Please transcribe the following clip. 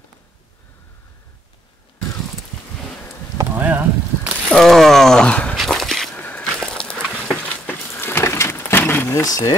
Oh yeah. Oh. Look at this, eh?